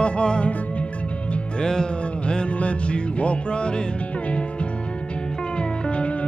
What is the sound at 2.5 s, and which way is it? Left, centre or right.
Music, left.